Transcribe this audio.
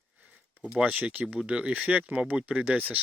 Побачу, який буде ефект. Мабуть, прийдеться.